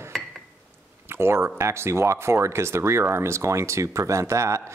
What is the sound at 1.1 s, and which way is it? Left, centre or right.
Speech, right.